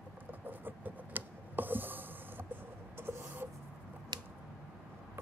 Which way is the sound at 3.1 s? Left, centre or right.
Right.